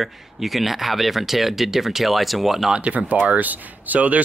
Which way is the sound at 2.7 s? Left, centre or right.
Right.